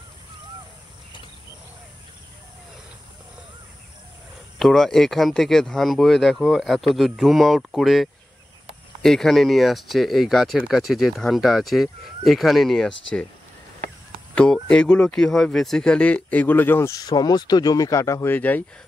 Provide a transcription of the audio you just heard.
তোরা এখান থেকে ধান বয়ে দেখো, এত দূর জুম আউট করে এখানে নিয়ে আসছে, এই গাছের কাছে যে ধানটা আছে এখানে নিয়ে আসছে। তো এগুলো কি হয় বেসিক্যালি, এগুলো যখন সমস্ত জমি কাটা হয়ে যায়।